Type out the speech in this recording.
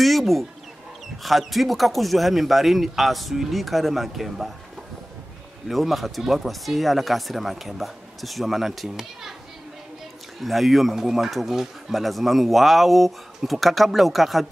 Khatibu kakujua ha mimbarini aswili kare mankemba. Leo makhatibu watu wase ala kasira mankemba. Sisijua maana ntini. Na iyo miongoni mwa ntrongo malazimanu wao, mtru kabla uka